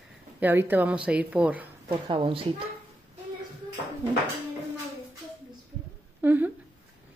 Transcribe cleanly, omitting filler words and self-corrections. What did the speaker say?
Y ahorita vamos a ir por jaboncito.